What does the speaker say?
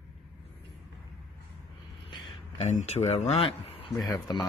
And to our right, we have the